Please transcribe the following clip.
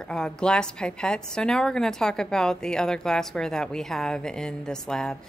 Glass pipettes. So now we're going to talk about the other glassware that we have in this lab.